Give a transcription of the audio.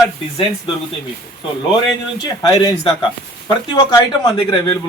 Designs దొరుకుతాయి మీకు. So లో రేంజ్ నుంచి హై రేంజ్ దాకా ప్రతి ఒక్క ఐటమ్ మన దగ్గర అవైలబుల్.